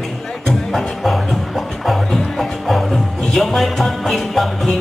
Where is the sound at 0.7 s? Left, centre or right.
Centre.